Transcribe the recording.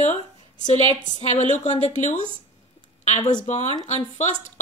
So let's have a look on the clues. I was born on 1st